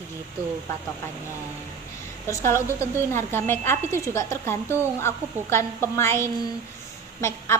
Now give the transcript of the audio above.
Gitu patokannya. Terus kalau untuk tentuin harga make up itu juga tergantung. Aku bukan pemain make up.